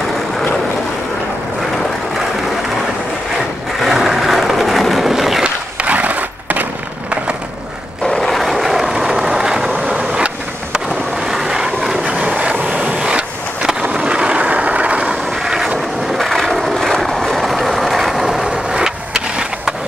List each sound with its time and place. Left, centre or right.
3.8 s vehicle: centre
5.4 s skateboard: right
8.1 s vehicle: centre
9.8 s vehicle: right
11.2 s vehicle: centre; by 12.9 s right
13.0 s vehicle: centre
15.0 s vehicle: centre
16.2 s vehicle: centre